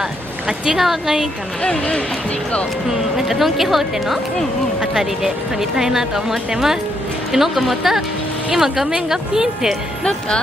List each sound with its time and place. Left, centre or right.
0.5 s speech: centre
1.6 s speech: left
2.9 s speech: centre